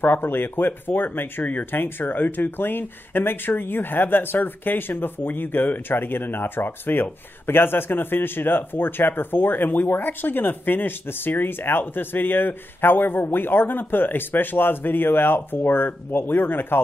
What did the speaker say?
Properly equipped for it. Make sure your tanks are O2 clean, and make sure you have that certification before you go and try to get a nitrox fill. But guys, that's going to finish it up for chapter 4, and we were actually going to finish the series out with this video. However, we are going to put a specialized video out for what we were going to call